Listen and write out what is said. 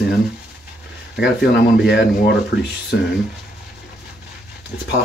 In. I got a feeling I'm going to be adding water pretty soon. It's possible.